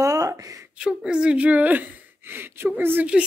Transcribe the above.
Çok üzücü. Çok üzücü.